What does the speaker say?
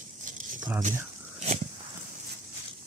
Prawie.